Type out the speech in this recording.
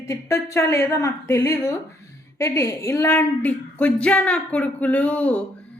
తిట్టొచ్చా లేదా నాకు తెలీదు. ఏంటి ఇలాంటి కొజ్జా నా కొడుకులు.